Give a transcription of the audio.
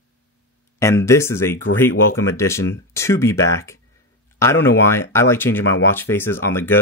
And this is a great welcome addition to be back. I don't know why, I like changing my watch faces on the go.